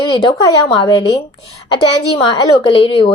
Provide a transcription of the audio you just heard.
တွေဒုက္ခရောက်မှာပဲလေ။အတန်းကြီးမှာအဲ့လိုကလေးတွေကို